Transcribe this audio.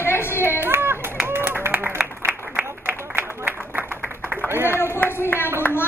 There she is. And then, of course, we have a lot.